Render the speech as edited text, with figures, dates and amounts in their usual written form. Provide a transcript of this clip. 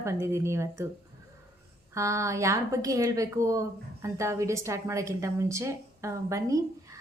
ಬಂದಿದ್ದೀನಿ ಇವತ್ತು. ಯಾರ ಬಗ್ಗೆ ಹೇಳಬೇಕು ಅಂತ ವಿಡಿಯೋ ಸ್ಟಾರ್ಟ್ ಮಾಡೋಕ್ಕಿಂತ ಮುಂಚೆ ಬನ್ನಿ.